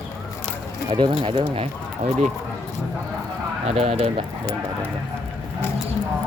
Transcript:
เอาเดินไปไหนเดินไปไหนเอาให้ดี เดินเดินไปเดินไปเดินไป